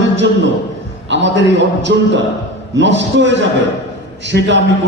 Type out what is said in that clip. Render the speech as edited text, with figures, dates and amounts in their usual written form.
জন্য আমাদের এই অর্জনটা নষ্ট হয়ে যাবে, সেটা আমি।